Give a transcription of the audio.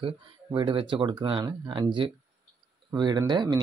വീട് വെച്ച് കൊടുക്കുന്നതാണ്. 5 വീടിന്റെ മിനി.